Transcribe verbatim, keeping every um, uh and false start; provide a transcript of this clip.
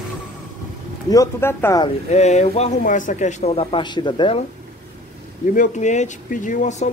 E outro detalhe, é, eu vou arrumar essa questão da partida dela. E o meu cliente pediu uma solução.